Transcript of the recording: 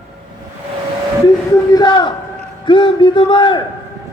믿습니다. 그 믿음을.